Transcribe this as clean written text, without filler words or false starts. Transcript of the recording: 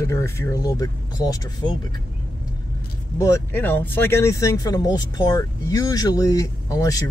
If you're a little bit claustrophobic. But, you know, it's like anything for the most part. Usually, unless you